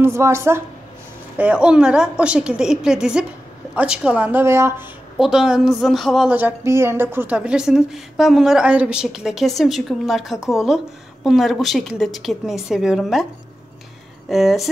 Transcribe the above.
Varsa onlara o şekilde iple dizip açık alanda veya odanızın hava alacak bir yerinde kurutabilirsiniz. Ben bunları ayrı bir şekilde kestim çünkü bunlar kakaolu. Bunları bu şekilde tüketmeyi seviyorum ben. Siz